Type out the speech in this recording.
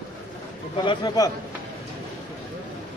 1 లక్ష రూపాయలు.